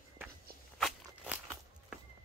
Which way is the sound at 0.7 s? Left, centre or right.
Centre.